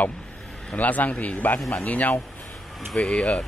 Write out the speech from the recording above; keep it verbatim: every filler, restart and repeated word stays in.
Còn la răng thì ba phiên bản như nhau. Về.